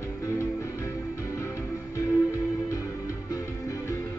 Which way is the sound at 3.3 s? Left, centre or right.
Left.